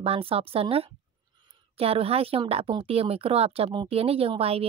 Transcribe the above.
បានសព្វសិនណា។ ចារួចហើយខ្ញុំដាក់ពងទាមួយគ្រាប់។ ចាពងទានេះយើងវាយវា